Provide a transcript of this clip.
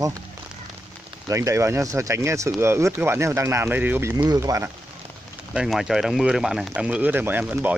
Không? Rồi anh đậy vào nhá, tránh sự ướt các bạn nhé. Đang làm đây thì có bị mưa các bạn ạ. Đây ngoài trời đang mưa đây các bạn này, đang mưa ướt đây, bọn em vẫn bỏ.